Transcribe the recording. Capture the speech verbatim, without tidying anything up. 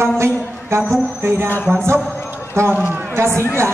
Quang Minh, ca khúc Cây Đa Quán Dốc, còn ca sĩ là.